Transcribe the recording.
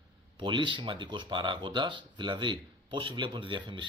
Πολύ σημαντικός παράγοντας, δηλαδή πόσοι βλέπουν τη διαφήμιση.